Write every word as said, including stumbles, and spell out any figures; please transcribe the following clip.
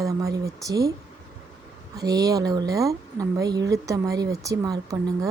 மாதிரி வச்சு அதே அளவில் நம்ம இழுத்த மாதிரி வச்சு மார்க் பண்ணுங்கள்.